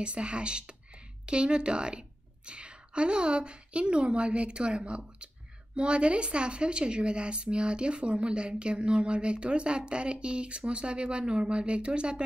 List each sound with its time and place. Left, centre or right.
0.0 s a woman's voice: right